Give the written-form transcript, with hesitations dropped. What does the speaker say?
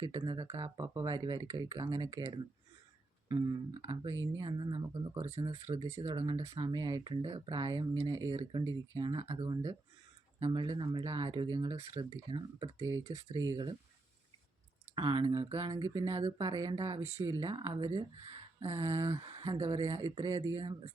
കിട്ടുന്നതൊക്കെ അപ്പം വാരി വാരി കഴിക്കുക, അങ്ങനെയൊക്കെയായിരുന്നു. അപ്പോൾ ഇനി അന്ന് നമുക്കൊന്ന് കുറച്ചൊന്ന് ശ്രദ്ധിച്ച് തുടങ്ങേണ്ട സമയമായിട്ടുണ്ട്. പ്രായം ഇങ്ങനെ ഏറിക്കൊണ്ടിരിക്കുകയാണ്. അതുകൊണ്ട് നമ്മൾ നമ്മളുടെ ആരോഗ്യങ്ങൾ ശ്രദ്ധിക്കണം, പ്രത്യേകിച്ച് സ്ത്രീകൾ. ആണുങ്ങൾക്കാണെങ്കിൽ പിന്നെ അത് പറയേണ്ട ആവശ്യമില്ല. അവർ എന്താ പറയുക, ഇത്രയധികം.